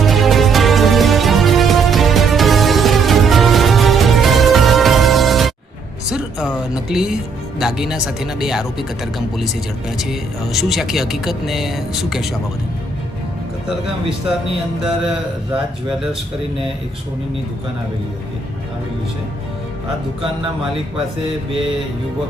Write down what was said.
Sir, નકલી દાગીના સાથેના બે આરોપી કતારગામ પોલીસે ઝડપ્યા છે. શું છે આખી હકીકત ને શું કહેશો આ બાબતે? કતારગામ વિસ્તારની અંદર રાજ જ્વેલર્સ કરીને એક સોનીની દુકાન આવેલી છે. આ દુકાનના માલિક પાસે બે યુવક.